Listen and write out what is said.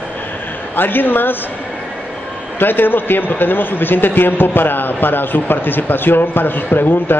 ¿Alguien más? Todavía tenemos tiempo, tenemos suficiente tiempo para su participación, para sus preguntas.